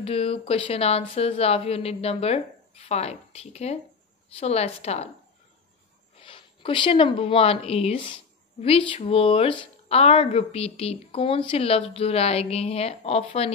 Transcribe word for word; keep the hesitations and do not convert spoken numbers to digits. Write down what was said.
Do question answers of unit number five. ठीक है, so let's start. Question number one is which words are repeated? कौन से लफ्ज़ दोहराए गए हैं ऑफन?